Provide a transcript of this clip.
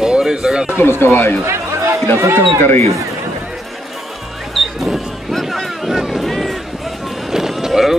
Hagan con los caballos y la tocan en carril. Para